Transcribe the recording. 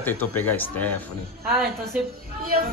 Tentou pegar a Stephanie. Ah, então você... E eu